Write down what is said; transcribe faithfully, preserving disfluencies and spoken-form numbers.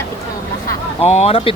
ปิดเทอมแล้วค่ะ อ๋อถ้าปิด